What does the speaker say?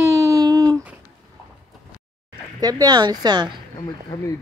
Step down this time. How many?